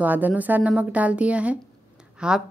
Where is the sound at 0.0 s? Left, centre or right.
Centre.